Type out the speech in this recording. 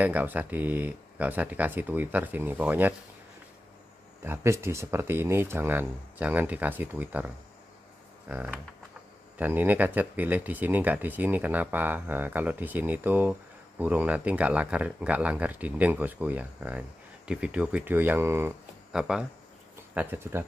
Nggak usah dikasih tweeter sini. Pokoknya habis di seperti ini jangan dikasih tweeter. Nah, dan ini Kajet pilih di sini, nggak di sini. Kenapa? Nah, kalau di sini tuh burung nanti nggak langgar dinding bosku ya. Nah, di video-video yang apa Kajet sudah.